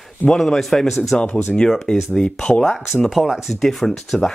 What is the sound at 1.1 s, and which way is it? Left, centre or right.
Speech, centre.